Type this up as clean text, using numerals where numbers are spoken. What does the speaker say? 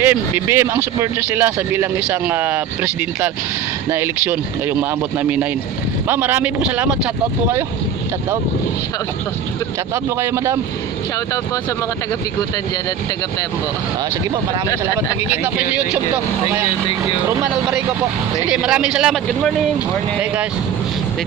BBM ang supporters nila sa bilang isang presidential na eleksyon ngayong maabot na May 9. Ma'am, marami pong salamat. Shout out po kayo. Shout out. Shout out po kayo, madam. Shout out po sa mga taga-Bicutan dyan at taga-Pembo. Sige po, maraming salamat. Makikita po sa YouTube to. Thank you, thank you. Roman Albarico po. Sige, maraming salamat. Good morning. Morning. Hey guys.